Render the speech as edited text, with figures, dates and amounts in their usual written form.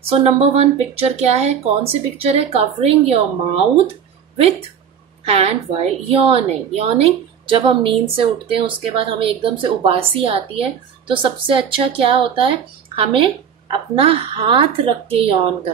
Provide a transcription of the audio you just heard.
So number 1 picture क्या है, कौन सी पिक्चर है? Covering your mouth with hand while yawning. Yawning, जब हम नींद से उठते हैं उसके बाद हमें एकदम से उबासी आती है, तो सबसे अच्छा क्या होता है, हमें अपना हाथ रख के यॉन करना।